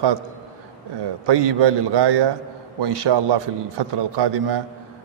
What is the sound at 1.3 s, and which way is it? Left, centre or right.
A man's voice, right.